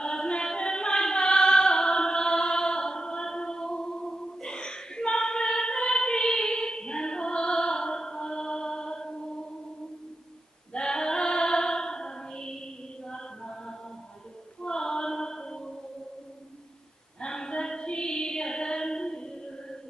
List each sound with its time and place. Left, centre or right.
0.0 s a sound: left
4.4 s choir: left
10.7 s female singing: centre
17.2 s female singing: centre